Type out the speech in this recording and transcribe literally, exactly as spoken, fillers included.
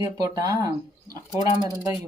போட்டால் போடாமல் இருந்தால்.